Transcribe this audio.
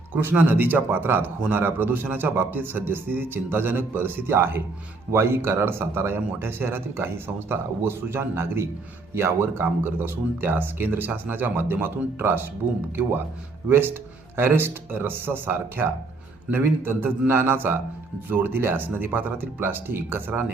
कृष्णा नदीच्या पात्रात होणाऱ्या प्रदूषणाच्या बाबतीत सद्यस्थिती चिंताजनक परिस्थिती आहे. वाई, कराड, सातारा या मोठ्या शहरातील काही संस्था व सुजाण नागरिक यावर काम करत असून त्यास केंद्र शासनाच्या माध्यमातून ट्राश बूम किंवा वेस्ट अरेस्ट रस्सासारख्या नवीन तंत्रज्ञानाचा जोड दिल्यास नदीपात्रातील प्लास्टिक कचरा.